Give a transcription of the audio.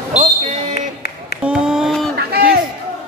Okay. Oh, yes.